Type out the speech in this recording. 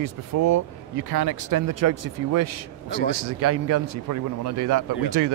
Used before. You can extend the chokes if you wish. Obviously, this is a game gun, so you probably wouldn't want to do that, but we do.